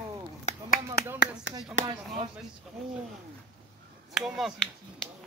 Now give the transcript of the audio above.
Come on, Mom, don't miss this. Come on, Mom, don't miss this. Let's go, Mom.